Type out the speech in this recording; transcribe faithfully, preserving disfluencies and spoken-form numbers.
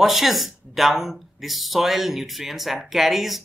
Washes down the soil nutrients and carries.